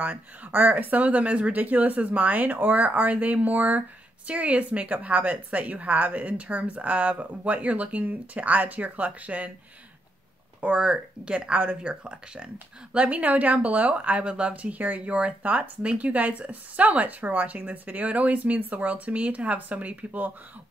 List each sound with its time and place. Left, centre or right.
0.0 s speech: right
10.6 s speech: centre